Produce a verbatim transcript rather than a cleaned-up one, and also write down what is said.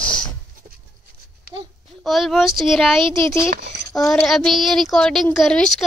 Almost गिरा ही दी थी। और अभी ये रिकॉर्डिंग गर्विश कर।